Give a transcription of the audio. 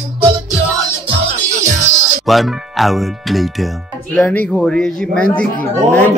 1 hour later. Planning हो रही है जी मेहंदी की।